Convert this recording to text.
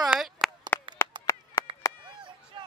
Right.